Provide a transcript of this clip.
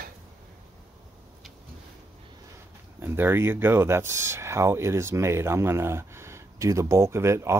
And there you go. That's how it is made. I'm going to do the bulk of it off.